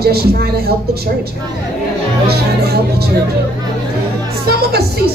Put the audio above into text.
Just trying to help the church. Just trying to help the church. Some of us see